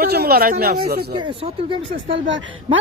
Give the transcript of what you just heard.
Uchun bular aytmayapsizlar sizlar? Sotilgan bo'lsa, столба.